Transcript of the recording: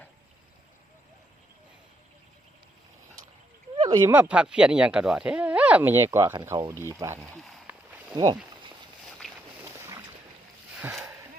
แล้วสิมาพักเพียรอีหยังกระดอแท้ไม่ใช่ก่อคันเขาดีปาน งง